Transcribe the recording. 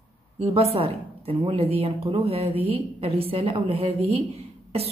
البصري، إذن هو الذي ينقل هذه الرسالة أو هذه.